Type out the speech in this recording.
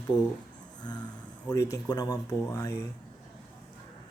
Po, ulitin ko naman po ay.